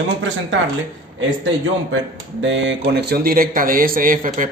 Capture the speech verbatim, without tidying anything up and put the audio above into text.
Queremos presentarle este jumper de conexión directa de S F P.